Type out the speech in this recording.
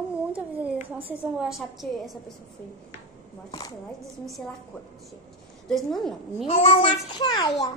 Muita visualização, vocês vão achar porque essa pessoa foi morta, sei lá, em 2000, sei lá quanto, gente. 2000 não, Ela lacraia.